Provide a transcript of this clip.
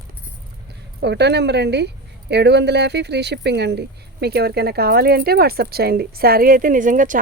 ఒకటో నెంబర్ అండి. 750 free shipping అండి. మీకు ఎవరికైనా కావాలి అంటే వాట్సాప్ చేయండి. శారీ అయితే నిజంగా.